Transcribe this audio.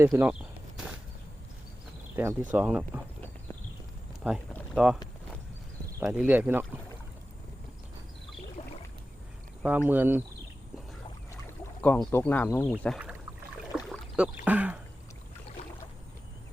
พี่น้อง แต้มที่สองแล้วไปต่อ ไปเรื่อยๆพี่น้อง ฟ้าเมือน กล่องตกน้ำลงนี่ซะ อึ๊บ